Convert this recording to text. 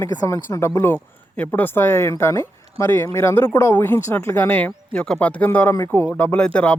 సంబంధించిన డబ్బులు ఎప్పుడు వస్తాయా ఏంటని. మరి మీరందరూ కూడా ఊహించినట్లుగానే ఈ యొక్క పథకం ద్వారా మీకు డబ్బులు అయితే.